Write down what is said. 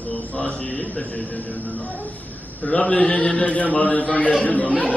사시 배제제제나 rabli je je je ma de sanje shin do me.